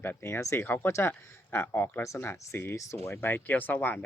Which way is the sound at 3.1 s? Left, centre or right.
Left.